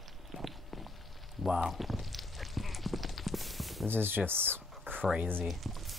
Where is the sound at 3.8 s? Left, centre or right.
Right.